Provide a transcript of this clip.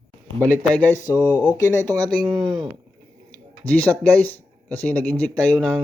Balik tayo guys. So okay na itong ating GSAT guys. Kasi nag-inject tayo ng